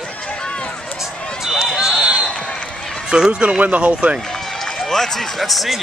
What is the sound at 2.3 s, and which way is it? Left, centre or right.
Basketball bounce, centre.